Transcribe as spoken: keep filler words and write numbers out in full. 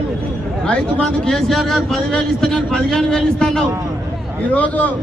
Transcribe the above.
రైతు బంధు కేసీఆర్ గారు పదివేలు ఇస్తే నేను పదిహేను వేలు ఇస్తాను. ఈరోజు.